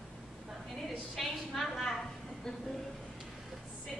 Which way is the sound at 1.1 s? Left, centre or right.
Centre.